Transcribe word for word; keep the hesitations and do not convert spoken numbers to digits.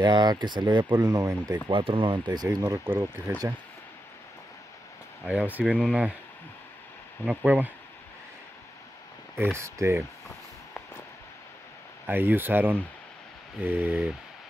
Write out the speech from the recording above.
Ya que salió ya por el noventa y cuatro, noventa y seis, no recuerdo qué fecha. Allá sí ven una, una cueva. Este, ahí usaron eh,